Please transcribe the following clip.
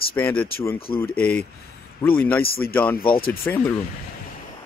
Expanded to include a really nicely done vaulted family room.